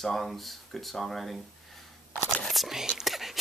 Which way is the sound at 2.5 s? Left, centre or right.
Centre.